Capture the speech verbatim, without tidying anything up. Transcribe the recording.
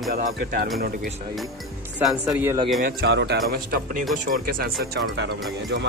ज़्यादा आपके टायर में नोटिफिकेशन आएगी। सेंसर ये लगे हुए हैं चारों टायरों में, स्टपनी को छोड़ के सेंसर चारों टायरों में लगे हैं। जो हमारे।